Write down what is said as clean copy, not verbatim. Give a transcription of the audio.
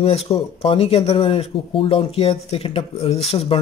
मैं इसको पानी के अंदर मैंने इसको कूल डाउन किया है तो देखें रेजिस्टेंस बढ़।